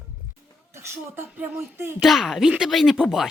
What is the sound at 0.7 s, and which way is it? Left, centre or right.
A woman's voice, right.